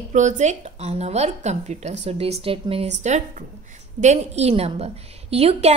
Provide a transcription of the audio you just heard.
Project on our computer. So this statement is the true. Then E number. You can